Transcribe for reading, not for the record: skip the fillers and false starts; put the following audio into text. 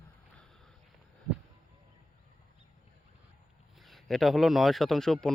এটা হলো 9 শতাংশ।